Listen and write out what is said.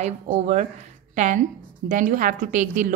over 10. Then you have to take the